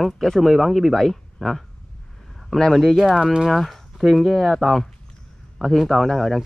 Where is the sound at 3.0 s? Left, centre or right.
Right.